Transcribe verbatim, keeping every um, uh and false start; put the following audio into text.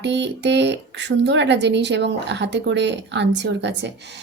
বাটিতে সুন্দর একটা জিনিস এবং হাতে করে আনছে ওর কাছে।